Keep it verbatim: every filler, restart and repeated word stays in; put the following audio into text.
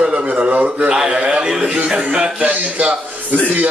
Girl, I mean, I love the girl. I really You see.